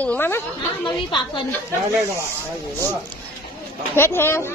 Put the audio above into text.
มา มา มามีปากเพิ่น เผ็ดแฮง